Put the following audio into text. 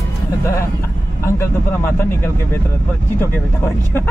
तो अंकल तो पूरा माथा निकल के बैठ रहा था, पूरा चीटो के बैठा हुआ।